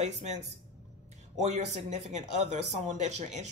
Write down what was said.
Placements or your significant other, someone that you're interested.